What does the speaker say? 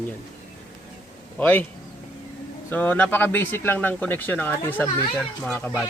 Yan. Okay. So napaka-basic lang ng connection ng ating submeter, mga kabady.